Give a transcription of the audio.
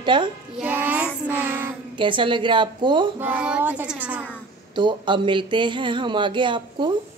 बेटा? Yes ma'am. कैसा लग रहा है आपको? बहुत अच्छा। तो अब मिलते हैं हम आगे आपको।